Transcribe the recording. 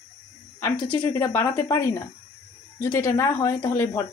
আমি তো চিতই পিঠা বানাতে পারি না, যদি এটা না হয় তাহলে।